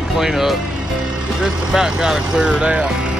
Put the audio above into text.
Clean up. Just about got to clear it out.